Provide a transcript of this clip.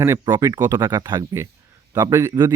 এখানে প্রফিট কত টাকা থাকবে। তো আপনি যদি